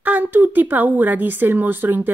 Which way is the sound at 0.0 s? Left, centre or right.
Right.